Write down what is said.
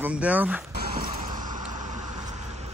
Them down.